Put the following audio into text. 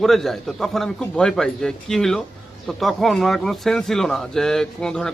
পড়ে যায়। তো তখন আমি খুব ভয় পাই যে কি হইলো। তো তখন ওনার কোনো সেন্স ছিল না যে কোনো ধরনের।